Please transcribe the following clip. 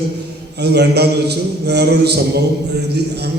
അത് വേണ്ടാന്ന് വെച്ചു, വേറൊരു സംഭവം എഴുതി.